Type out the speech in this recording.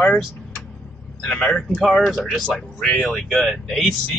Cars and American cars are just like really good. The AC